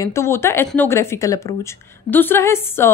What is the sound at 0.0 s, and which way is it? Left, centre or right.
A woman's voice, centre.